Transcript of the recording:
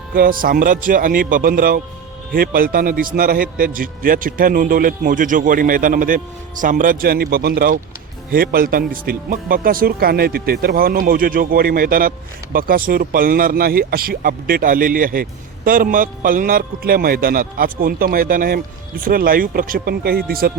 साम्राज्य आणि बबनराव हे पलताना दिसणार आहेत. त्या ज्या चिठ्ठ्या नोंदवल्यात मौजे जोगवाडी मैदानामध्ये साम्राज्य आणि बबनराव हे पलताना दिसतील. मग बकासूर का नाही तिथे? तर भावांनो, मौजे जोगवाडी मैदानात बकासूर पळणार नाही अशी अपडेट आलेली आहे. तर मग पळणार कुठल्या मैदानात? आज कोणतं मैदान आहे? दुसरं लाईव्ह प्रक्षेपण काही दिसत.